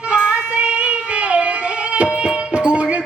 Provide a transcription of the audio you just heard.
வாசை தேடுதே. குழல்.